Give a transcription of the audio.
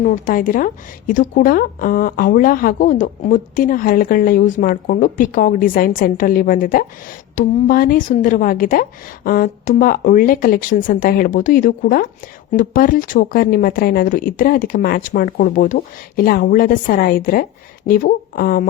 ನೋಡ್ತಾ ಇದ್ದೀರಾ, ಇದು ಕೂಡ ಅವಳ ಹಾಗೂ ಒಂದು ಮುತ್ತಿನ ಹರಳುಗಳನ್ನ ಯೂಸ್ ಮಾಡಿಕೊಂಡು ಪಿಕಾಕ್ ಡಿಸೈನ್ ಸೆಂಟ್ರಲ್ಲಿ ಬಂದಿದೆ. ತುಂಬಾ ಸುಂದರವಾಗಿದೆ. ತುಂಬ ಒಳ್ಳೆ ಕಲೆಕ್ಷನ್ಸ್ ಅಂತ ಹೇಳ್ಬೋದು. ಇದು ಕೂಡ ಒಂದು ಪರ್ಲ್ ಚೋಕರ್ ನಿಮ್ಮ ಹತ್ರ ಏನಾದರೂ ಇದ್ದರೆ ಅದಕ್ಕೆ ಮ್ಯಾಚ್ ಮಾಡ್ಕೊಳ್ಬೋದು. ಇಲ್ಲ ಅವಳದ ಸರ ಇದ್ದರೆ ನೀವು.